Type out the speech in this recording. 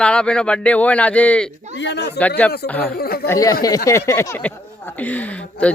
લાલાભાઈનો birthday હોય ને આજે ગજબ. હા. તો.